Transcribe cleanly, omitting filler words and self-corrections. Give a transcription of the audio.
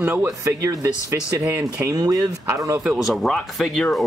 Know what figure this fisted hand came with. I don't know if it was a Rock figure or